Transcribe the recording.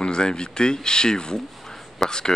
Vous nous invitez chez vous parce que